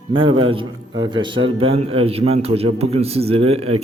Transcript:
Merhaba arkadaşlar, ben Ercüment Hoca. Bugün sizlere